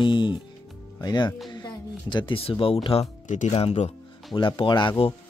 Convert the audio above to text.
होइन, जति सुबह उठ त्यति राम्रो। उसलाई पढाएको।